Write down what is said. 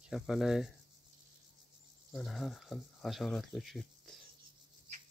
Kapalak, mana har xil hasharotlar uchib yuribdi.